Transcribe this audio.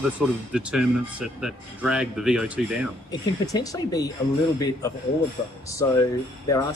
The sort of determinants that drag the VO2 down? It can potentially be a little bit of all of those. So there are